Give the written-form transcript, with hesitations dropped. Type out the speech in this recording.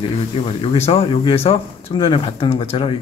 이거 찍어봐요. 여기에서 좀 전에 봤던 것처럼.